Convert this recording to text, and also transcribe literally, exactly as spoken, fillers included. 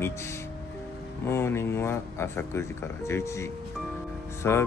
日。 Morning は朝くじからじゅういちじ。サー。